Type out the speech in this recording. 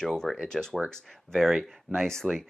Over. It just works very nicely.